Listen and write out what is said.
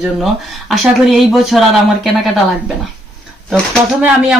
জন্য। আশা করি এই বছর আর আমার কেনাকাটা লাগবে না। তো প্রথমে আমি